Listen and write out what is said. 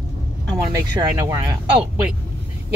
I want to make sure I know where I'm at. Oh, wait.